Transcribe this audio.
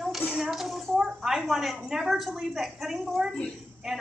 an apple before. I want it never to leave that cutting board, and